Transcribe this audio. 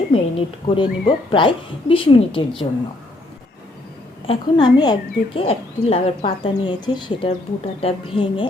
Marinate করে নিব প্রায় 20 মিনিটের জন্য। এখন আমি একদিকে একটি লাউয়ের পাতা নিয়েছি, সেটার বুটাটা ভেঙে।